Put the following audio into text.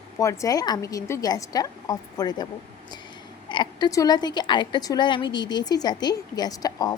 পর্যায়ে আমি কিন্তু গ্যাসটা অফ করে দেব। একটা চুলা থেকে আরেকটা চুলায় আমি দিয়ে দিয়েছি যাতে গ্যাসটা অফ।